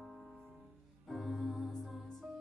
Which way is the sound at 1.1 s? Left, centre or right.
Centre.